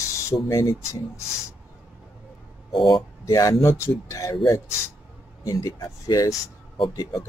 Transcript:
So many things, or they are not too direct in the affairs of the